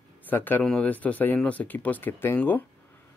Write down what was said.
sacar uno de estos ahí en los equipos que tengo.